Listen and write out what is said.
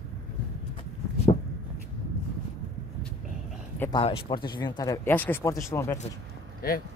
Epá, as portas deviam estar. Eu acho que as portas estão abertas. É?